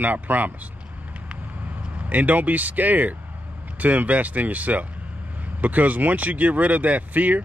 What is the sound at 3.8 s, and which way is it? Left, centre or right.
Speech, right.